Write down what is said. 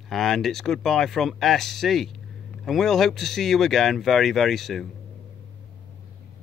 And it's goodbye from SC, and we'll hope to see you again very, very soon.